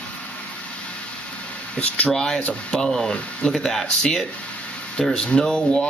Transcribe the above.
It's dry as a bone. Look at that. See it? There is no water.